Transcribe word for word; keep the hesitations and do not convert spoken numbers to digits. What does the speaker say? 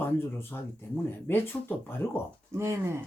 안주로서 하기 때문에 매출도 빠르고 네네.